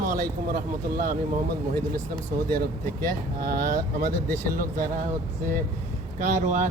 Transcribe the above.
আলাইকুম রহমতুল্লাহ। আমি মোহাম্মদ মহিদুল ইসলাম, সৌদি আরব থেকে। আমাদের দেশের লোক যারা হচ্ছে কার ওয়াশ।